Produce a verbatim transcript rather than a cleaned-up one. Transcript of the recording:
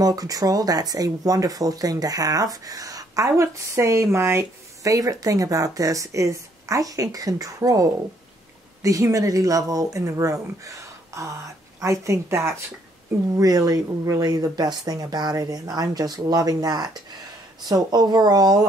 Remote control, that's a wonderful thing to have. I would say my favorite thing about this is I can control the humidity level in the room. Uh, I think that's really, really the best thing about it, and I'm just loving that. So overall,